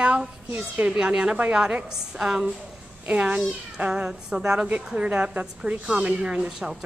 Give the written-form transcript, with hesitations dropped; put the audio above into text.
Now he's going to be on antibiotics, and so that'll get cleared up. That's pretty common here in the shelter.